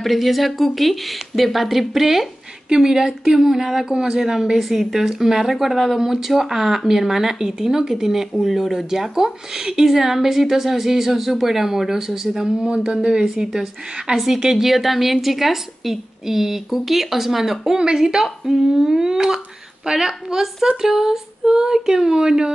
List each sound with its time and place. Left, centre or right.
0.0 s a woman's voice: centre